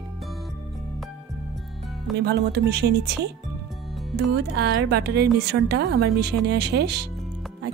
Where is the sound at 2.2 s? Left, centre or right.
Right.